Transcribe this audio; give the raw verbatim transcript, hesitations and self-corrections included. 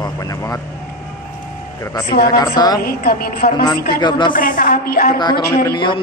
Wah, banyak banget kereta api Selamat Jakarta sore, kami informasikan dengan tiga belas untuk kereta api Argo kereta ekonomi premium.